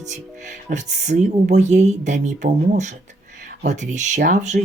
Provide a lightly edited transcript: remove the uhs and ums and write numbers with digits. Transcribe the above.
Рцы убо ей, да ми поможет. Отвещав же.